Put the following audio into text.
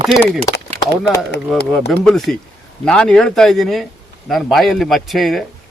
ನೀವು ಅವ್ರನ್ನ ಬೆಂಬಲಿಸಿ. ನಾನು ಹೇಳ್ತಾ ಇದ್ದೀನಿ, ನನ್ನ ಬಾಯಲ್ಲಿ ಮಚ್ಚೆ ಇದೆ.